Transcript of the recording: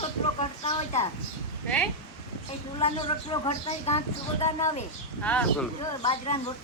રોટલો કરતા હોય તાર. હે? એ ચૂલાનો રોટલો ઘડતા હોય કાંક સુગંધ આવે. હા. જો બાજરાનો.